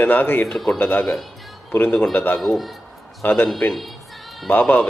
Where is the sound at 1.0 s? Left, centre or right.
Centre.